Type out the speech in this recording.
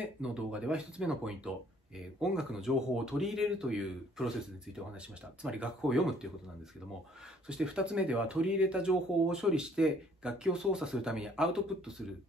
の動画では1つ目のポイント、音楽の情報を取り入れるというプロセスについてお話ししました。つまり楽譜を読むということなんですけども、そして2つ目では取り入れた情報を処理して楽器を操作するためにアウトプットする。